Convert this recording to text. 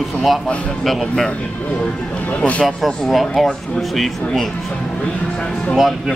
Looks a lot like that Medal of Merit. Of course, our Purple Hearts were received for wounds. A lot of different.